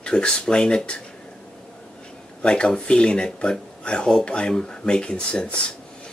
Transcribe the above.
To explain it like I'm feeling it, but I hope I'm making sense.